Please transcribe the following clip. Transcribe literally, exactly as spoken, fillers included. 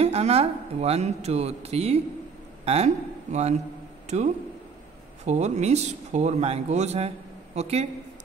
अनार? One two three and one two four means four mangoes है। Okay.